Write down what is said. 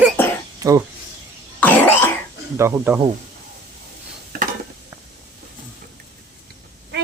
Oh. Dahu, dahu.